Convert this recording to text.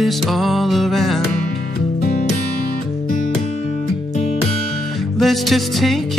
All around. Let's just take